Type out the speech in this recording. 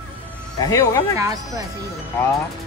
ऐसे ही होगा ना? काश तो ऐसे ही होगा। हाँ।